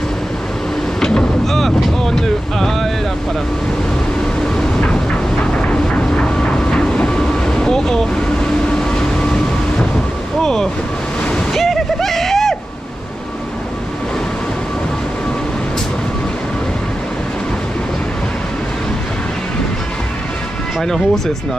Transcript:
Ah, oh nö, Alter Vater. Oh, oh. Oh. Meine Hose ist nass.